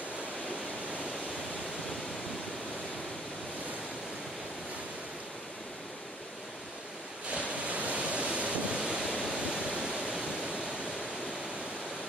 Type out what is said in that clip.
(no speech)